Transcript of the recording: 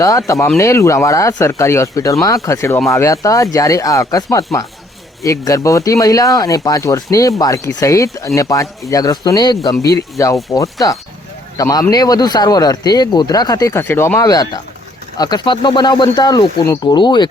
તમામને લુણાવાડા સરકારી હોસ્પિટલમાં ખસેડવામાં આવ્યા હતા. જ્યારે આ અકસ્માતમાં એક ગર્ભવતી મહિલા અને 5 વર્ષની બાળકી સહિત અન્ય પાંચ ઇજાગ્રસ્તોને ગંભીર ઇજાઓ પહોંચતા તમામને વધુ સારવાર અર્થે ગોધરા ખાતે ખસેડવામાં આવ્યા હતા. અકસ્માતનો બનાવ બનતા લોકોનું ટોળું.